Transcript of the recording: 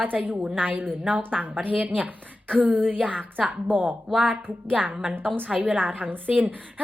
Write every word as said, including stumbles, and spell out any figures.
จะอยู่ในหรือนอกต่างประเทศเนี่ย คืออยากจะบอกว่าทุกอย่างมันต้องใช้เวลาทั้งสิ้น